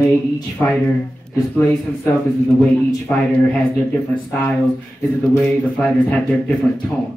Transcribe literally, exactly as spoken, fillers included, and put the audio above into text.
Each fighter displays himself? Is it the way each fighter has their different styles? Is it the way the fighters have their different tone?